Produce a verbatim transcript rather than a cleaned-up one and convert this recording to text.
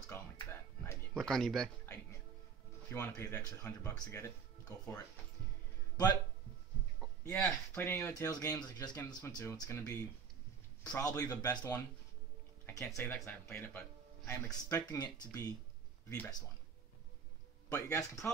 It's gone like that. I didn't Look on eBay. I didn't. If you want to pay the extra hundred bucks to get it, go for it. But yeah, played any other Tales games, I suggest getting this one too. It's gonna be probably the best one. I can't say that because I haven't played it, but I am expecting it to be the best one. But you guys can probably.